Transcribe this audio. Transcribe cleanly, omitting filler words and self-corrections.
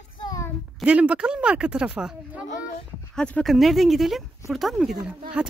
Gidelim bakalım mı arka tarafa? Tamam. Hadi bakalım, nereden gidelim? Buradan mı gidelim? Hadi.